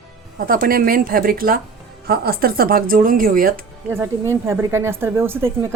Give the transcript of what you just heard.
आता आपण या मेन फॅब्रिकला हा अस्तरचा भाग जोडून घेऊयात. यासाठी मेन फॅब्रिक आणि अस्तर व्यवस्थित एकमेकांना.